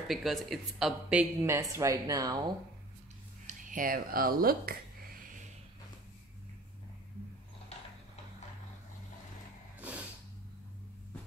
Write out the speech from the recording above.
Because it's a big mess right now. Have a look.